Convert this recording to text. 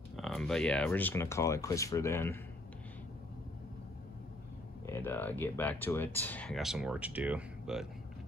But yeah, we're just gonna call it quits for then and get back to it. I got some work to do, but.